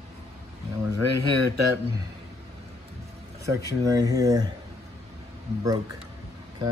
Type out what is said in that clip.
It was right here at that section right here, broke.